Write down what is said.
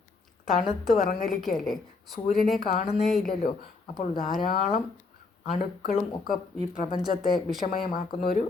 തണുത്ത് വിറങ്ങലിക്കുകയല്ലേ, സൂര്യനെ കാണുന്നേ ഇല്ലല്ലോ. അപ്പോൾ ധാരാളം അണുക്കളും ഒക്കെ ഈ പ്രപഞ്ചത്തെ വിഷമയമാക്കുന്ന ഒരു.